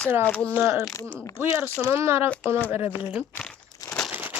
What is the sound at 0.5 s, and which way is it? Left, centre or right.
Speech, right.